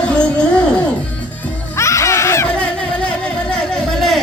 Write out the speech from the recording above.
Grupo. Okay, balik, balik, balik, balik.